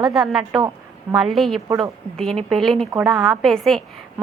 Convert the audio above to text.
అన్నట్టు మళ్ళీ ఇప్పుడు దీని పెళ్ళిని కూడా ఆపేసి.